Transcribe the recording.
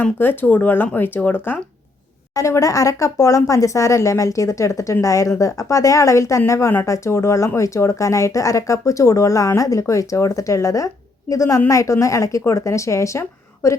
നമുക്ക് ചൂടുവെള്ളം ഒഴിച്ചു കൊടുക്കാം. ഞാനിവിടെ അരക്കപ്പോളം പഞ്ചസാര അല്ലേ മെൽറ്റ് ചെയ്തിട്ട് എടുത്തിട്ടുണ്ടായിരുന്നത്. അപ്പോൾ അതേ അളവിൽ തന്നെ വേണം കേട്ടോ ചൂടുവെള്ളം ഒഴിച്ചു കൊടുക്കാനായിട്ട്. അരക്കപ്പ് ചൂടുവെള്ളമാണ് ഇതിലേക്ക് ഒഴിച്ചു കൊടുത്തിട്ടുള്ളത്. ഇത് നന്നായിട്ടൊന്ന് ഇളക്കി കൊടുത്തതിന് ശേഷം ഒരു